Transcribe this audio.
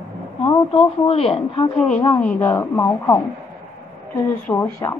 然后多敷脸，它可以让你的毛孔就是缩小。